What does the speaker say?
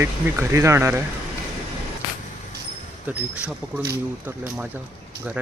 एक मी घरी जाणार आहे, तर रिक्षा पकडून मी उतरलो आहे माझ्या घरा.